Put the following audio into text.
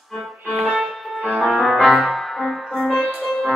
(no speech)